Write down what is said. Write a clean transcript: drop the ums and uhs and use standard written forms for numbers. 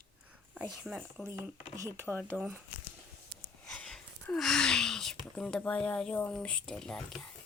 Ay, hemen alayım. Ay, pardon. Ay, bugün de bayağı yoğun müşteriler geldi.